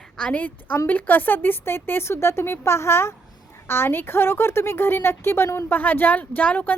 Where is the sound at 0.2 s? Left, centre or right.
Centre; by 5.7 s left.